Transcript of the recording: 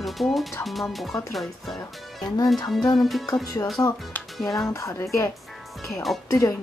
그리고 잠만보가 들어있어요. 얘는 잠자는 피카츄여서 얘랑 다르게 이렇게 엎드려 있는.